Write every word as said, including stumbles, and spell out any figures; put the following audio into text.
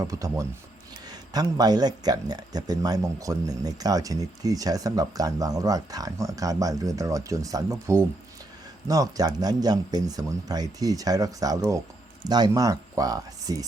ระพุทธมนต์ ทั้งใบและแก่นเนี่ยจะเป็นไม้มงคลหนึ่งในเก้าชนิดที่ใช้สำหรับการวางรากฐานของอาคารบ้านเรือนตลอดจนศาลพระภูมิ นอกจากนั้นยังเป็นสมุนไพรที่ใช้รักษาโรคได้มากกว่า